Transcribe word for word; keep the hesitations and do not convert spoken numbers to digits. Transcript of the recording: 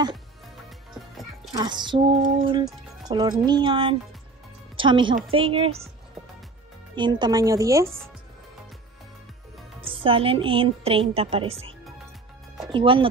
Azul, color neon, Tommy Hilfiger en tamaño diez. Salen en treinta parece. Igual no.